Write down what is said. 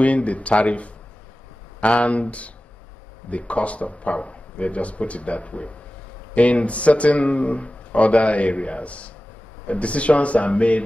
The tariff and the cost of power. Let's just put it that way. In certain other areas, decisions are made.